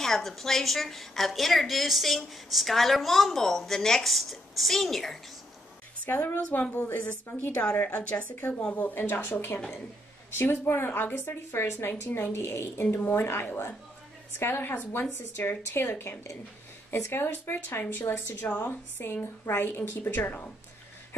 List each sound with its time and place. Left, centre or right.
0.0 s a woman's voice: centre
6.0 s speech: left
8.7 s speech: left
12.9 s speech: left